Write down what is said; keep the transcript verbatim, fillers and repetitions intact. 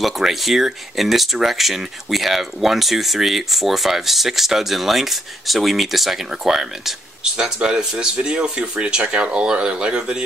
Look right here, in this direction, we have one, two, three, four, five, six studs in length, so we meet the second requirement. So that's about it for this video. Feel free to check out all our other LEGO videos.